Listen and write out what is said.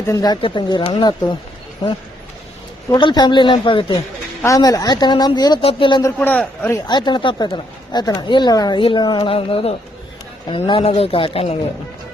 ತಂದೆ, ಅಕ್ಕ ತಂಗಿರು, ಅಣ್ಣತ್ತು, ಹಾಂ, ಟೋಟಲ್ ಫ್ಯಾಮ್ಲಿ ನೆನಪಾಗುತ್ತೆ. ಆಮೇಲೆ ಆಯ್ತಣ್ಣ, ನಮ್ದು ಏನೂ ತಪ್ಪಿಲ್ಲ ಅಂದ್ರೆ ಕೂಡ ಅವ್ರಿಗೆ ಆಯ್ತಣ್ಣ, ತಪ್ಪಾಯ್ತಣ್ಣ, ಆಯ್ತಣ್ಣ, ಇಲ್ಲ ಅಣ್ಣ, ಇಲ್ಲ ಅಣ್ಣ ಅನ್ನೋದು ಅಣ್ಣ ಅನ್ನೋದು, ಕಾಕ ಅನ್ನೋದು.